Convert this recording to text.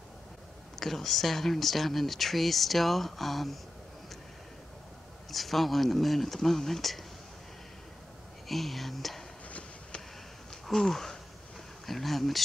Good old Saturn's down in the trees still. It's following the moon at the moment. And, whew, I don't have much.